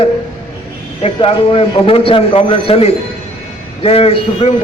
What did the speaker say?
একটু আগে উনি বলছেন কমরেড সেলিম যে সুপ্রিম।